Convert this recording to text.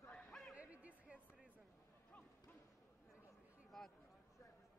Maybe this has reason. Ладно.